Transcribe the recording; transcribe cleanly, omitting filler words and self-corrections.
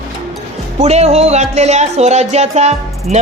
पुढे होऊ घातलेल्या स्वराज्याचा.